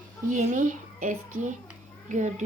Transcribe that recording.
Yeni, eski gördüğünüz.